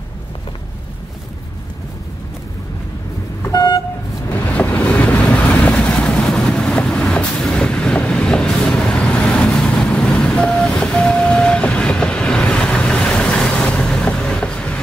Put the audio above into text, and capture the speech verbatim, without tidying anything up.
(no speech)